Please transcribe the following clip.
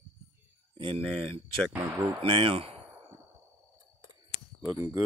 And then check my group now. Looking good.